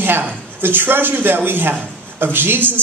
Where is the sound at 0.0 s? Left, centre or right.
Right.